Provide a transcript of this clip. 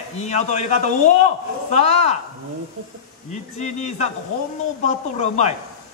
インアウト入れ替わった。おお、さあ1、2、3、このバトルはうまい。